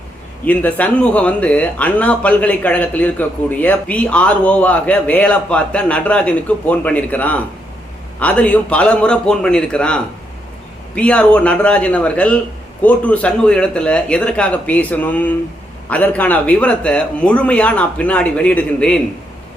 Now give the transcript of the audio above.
இந்த சண்முகம் அண்ணா பல்கலைக்கழகத்தில் இருக்கக்கூடிய PROவாக வேலை பார்த்த நடராஜனுக்கு போன் பண்ணியிருக்கிறான். அதுலயும் பல முறை போன் பண்ணியிருக்கிறான். PRO Natarajan அவர்கள் கோட்டூர் சண்முக இடத்துல எதற்காக பேசணும், அதற்கான விவரத்தை முழுமையா நான் பின்னாடி வெளியிடுகின்றேன்.